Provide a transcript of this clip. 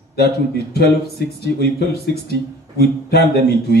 That will be 1260, or if 1260, we turn them into